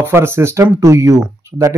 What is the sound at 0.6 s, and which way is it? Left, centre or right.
Speech, right.